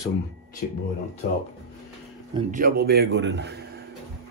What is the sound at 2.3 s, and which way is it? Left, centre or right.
A man's voice, right.